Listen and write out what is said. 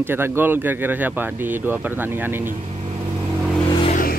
Cetak gol kira-kira siapa di dua pertandingan ini?